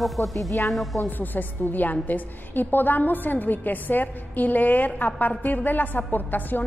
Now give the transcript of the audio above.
Cotidiano con sus estudiantes y podamos enriquecer y leer a partir de las aportaciones.